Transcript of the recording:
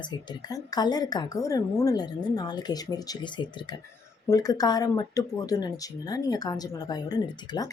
சேர்த்துருக்கேன். கலருக்காக ஒரு 3லேருந்து 4 காஷ்மீரி சில்லி சேர்த்துருக்கேன். உங்களுக்கு காரம் மட்டும் போதும்னு நினச்சிங்கன்னா நீங்கள் காஞ்ச மிளகாயோடு நிறுத்திக்கலாம்.